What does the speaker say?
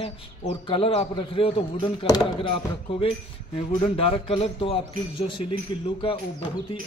और कलर आप रख रहे हो तो वुडन कलर अगर आप रखोगे, wooden dark colour, तो आपकी जो सीलिंग की लुक है वो बहुत ही।